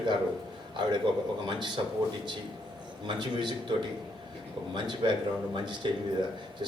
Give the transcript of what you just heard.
గారు ఆవిడకు ఒక మంచి సపోర్ట్ ఇచ్చి, మంచి మ్యూజిక్ తోటి, ఒక మంచి బ్యాక్గ్రౌండ్, మంచి స్టేజ్ మీద.